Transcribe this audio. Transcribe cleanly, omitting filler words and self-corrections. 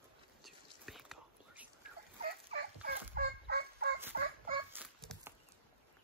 Two big gobblers.